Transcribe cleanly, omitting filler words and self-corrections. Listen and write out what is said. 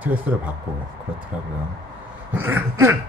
스트레스를 받고 그렇더라고요.